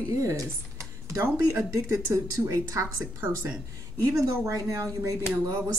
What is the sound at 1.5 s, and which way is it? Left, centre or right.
Speech, right.